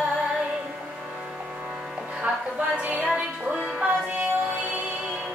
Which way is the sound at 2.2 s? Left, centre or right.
Right.